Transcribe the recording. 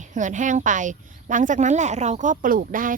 เหือดแห้งไป หลังจากนั้นแหละเราก็ปลูกได้